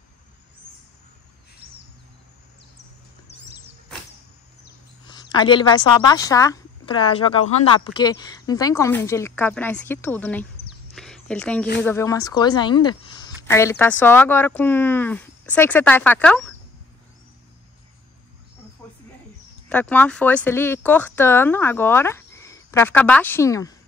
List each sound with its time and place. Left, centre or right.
5.0 s speech: centre
11.0 s a sound: centre
11.8 s speech: centre
19.7 s speech: centre